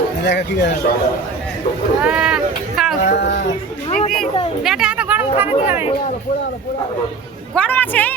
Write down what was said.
দেখা কি। খাও। দেখি, বেটা এত গরম খাবে কিভাবে? গরম আছে।